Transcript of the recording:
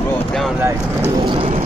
Roll down like.